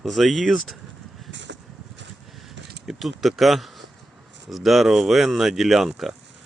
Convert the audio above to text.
Заїзд. І тут така здоровенна ділянка.